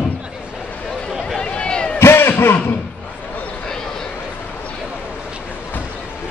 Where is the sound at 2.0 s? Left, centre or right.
Left.